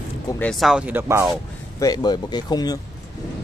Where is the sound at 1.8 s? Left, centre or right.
Centre.